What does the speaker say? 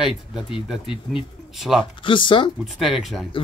Dat hij niet slap. Kısa. Moet sterk zijn.